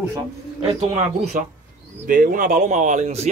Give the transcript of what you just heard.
Esto es una cruza de una paloma valenciana.